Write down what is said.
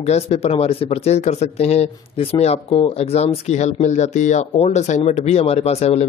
Gas paper हमारे से purchase कर सकते हैं, जिसमें आपको एग्जाम्स की हेल्प मिल जाती है, या ओल्ड असाइनमेंट भी हमारे पास अवेलेबल।